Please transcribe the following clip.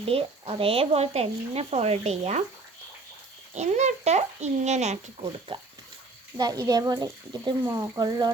അതേപോലെ തന്നെ ഫോൾഡ് ചെയ്യാം. എന്നിട്ട് ഇങ്ങനെ ആക്കി കൊടുക്കുക. ഇതാ ഇതേപോലെ ഇത് മുകളിലോട്ട്.